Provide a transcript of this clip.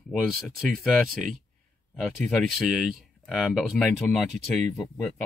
Was a 230, 230 CE, that was made until 92, but that